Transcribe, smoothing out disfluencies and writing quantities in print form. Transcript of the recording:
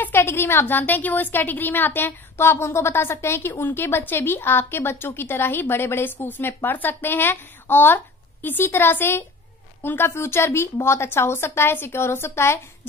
इस कैटेगरी में, आप जानते हैं कि वो इस कैटेगरी में आते हैं, तो आप उनको बता सकते हैं कि उनके बच्चे भी आपके बच्चों की तरह ही बड़े बड़े स्कूल्स में पढ़ सकते हैं और इसी तरह से उनका फ्यूचर भी बहुत अच्छा हो सकता है, सिक्योर हो सकता है।